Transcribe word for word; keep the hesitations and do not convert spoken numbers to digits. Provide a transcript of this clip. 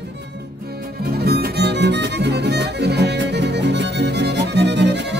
(no speech)